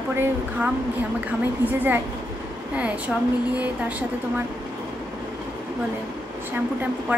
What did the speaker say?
তারপরে ঘামে ভিজে যায়, হ্যাঁ, সব মিলিয়ে তার সাথে তোমার বলে শ্যাম্পু ট্যাম্পু করা।